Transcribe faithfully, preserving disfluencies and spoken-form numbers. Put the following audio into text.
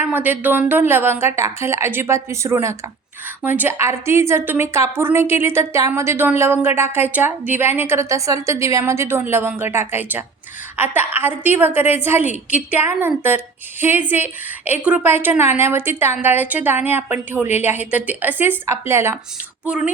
त्यामध्ये दोन दोन लवंगा टाकायला अजिबात विसरू नका. म्हणजे आरती जर तुम्ही कापूरने केली तर त्यामध्ये दोन लवंग टाकायच्या, दिव्याने करत असाल तर दिव्यामध्ये दोन लवंग टाकायच्या. आता आरती वगैरे झाली की त्यानंतर हे जे एक रुपयाच्या नाण्यावरती तांदळाचे दाणे आपण ठेवलेले आहेत तर ते असेच आपल्याला पौर्णिमा.